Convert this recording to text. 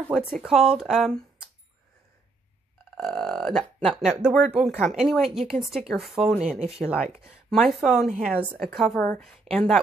What's it called? No, the word won't come. Anyway, you can stick your phone in if you like. My phone has a cover, and that